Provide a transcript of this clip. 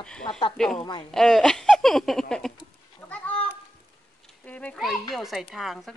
มาตัดต่อใหม่ เออ เอ๊ะไม่เคยเยี่ยวใส่ทางสัก